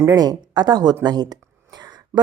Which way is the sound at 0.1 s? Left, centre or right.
Right.